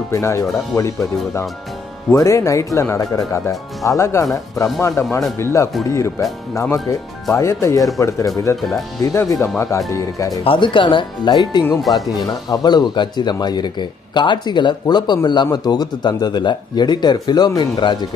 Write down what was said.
பினாயோட ஒளிப்பதிவு தான். ஒரே நைட்ல நடக்கிற கதை, அழகான பிரம்மாண்டமான வில்லா குடியிருப்ப நமக்கு பயத்தை ஏற்படுத்துற விதத்துல விதவிதமா காட்டியிருக்காரு. அதுக்கான லைட்டிங்கும் பாத்தீங்கன்னா அவ்வளவு கச்சிதமா இருக்கு. காட்சிகளை குழப்பம் இல்லாம தொகுத்து தந்ததுல எடிட்டர் பிலோமின் ராஜுக்கு.